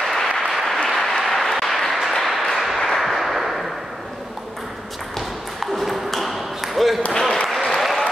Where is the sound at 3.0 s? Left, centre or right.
Centre.